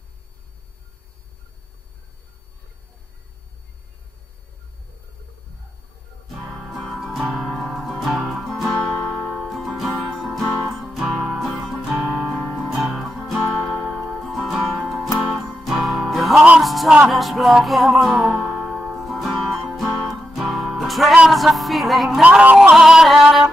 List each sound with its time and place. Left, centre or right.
6.2 s music: centre
22.2 s a sound: centre
22.8 s music: centre